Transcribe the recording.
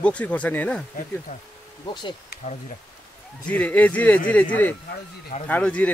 बोक्सी खोर्सानी होइन? बोक्से। जिरे, ए जिरे जिरे जिरे, ठाडो जिरे।